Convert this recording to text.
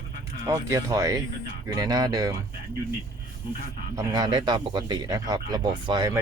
ก็เกียร์ถอยอยู่ในหน้าเดิม ทำงานได้ตามปกตินะครับ ระบบไฟไม่